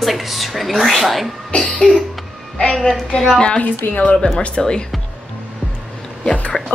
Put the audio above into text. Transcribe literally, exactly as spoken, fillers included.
Like screaming and crying. I ripped it off. Now he's being a little bit more silly. Yeah, correct.